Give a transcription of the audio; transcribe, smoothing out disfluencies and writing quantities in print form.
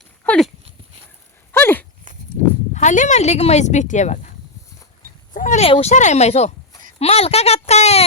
हली हली हली म्हणली की म्हैस भीती आहे बघा. चांगली आहे, हुशार आहे म्हैस हो. मालकागात काय.